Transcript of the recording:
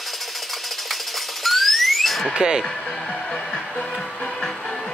오케이.